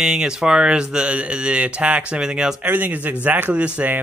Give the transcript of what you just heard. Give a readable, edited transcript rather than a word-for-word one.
As far as the attacks and everything else, everything is exactly the same.